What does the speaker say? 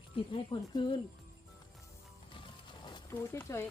ปิดให้ผลคืน ดูเฉยๆ